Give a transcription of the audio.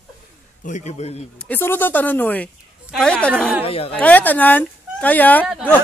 Uy, kay Barbie. Isulod daw tanan, oy. Kaya tanan. Kaya, kaya. Kaya tanan. Kaya. Go.